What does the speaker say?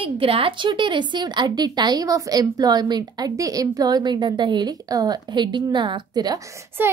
Gratuity received at the time of employment, at the employment ಅಂತ ಹೇಳಿ ಹೆಡ್ಡಿಂಗ್ನ ಹಾಕ್ತೀರಾ. So.